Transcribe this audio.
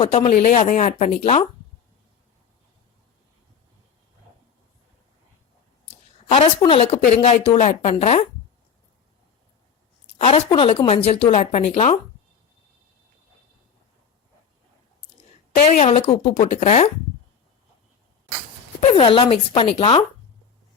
கொத்தமல்லி இலை அதையும் ஆட் பண்ணிக்கலாம். அரை ஸ்பூன் அளவுக்கு பெருங்காயத்தூள் ஆட் பண்ணுறேன். அரை ஸ்பூன் அளவுக்கு மஞ்சள் தூள் ஆட் பண்ணிக்கலாம். தேவையான அளவுக்கு உப்பு போட்டுக்கிறேன். இப்போ இது நல்லா மிக்ஸ் பண்ணிக்கலாம்.